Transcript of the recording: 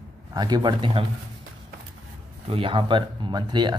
आगे बढ़ते हैं हम, तो यहाँ पर मंथली।